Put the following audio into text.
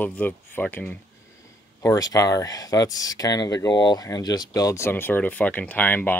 Of the fucking horsepower. That's kind of the goal, and just build some sort of fucking time bomb.